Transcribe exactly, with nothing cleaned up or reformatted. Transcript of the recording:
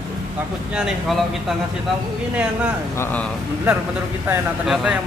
Takutnya nih kalau kita ngasih tahu, "Oh, ini enak." Uh-uh. Benar menurut kita enak, ternyata Uh-uh. yang